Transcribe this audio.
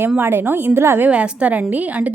ఏం వాడానో ఇందులో అవే వేస్తారండి. అంటే.